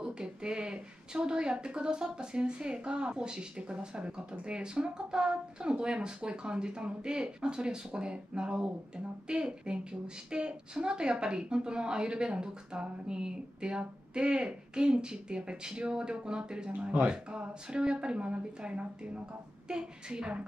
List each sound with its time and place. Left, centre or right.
0.0 s a woman's voice: centre